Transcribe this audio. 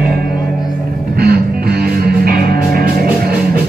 (no speech)